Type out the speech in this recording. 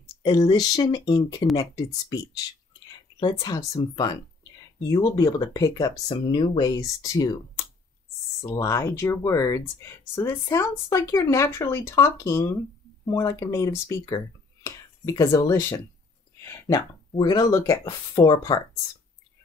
Elision in connected speech. Let's have some fun. You will be able to pick up some new ways to slide your words so that it sounds like you're naturally talking more like a native speaker because of elision. Now, we're going to look at four parts.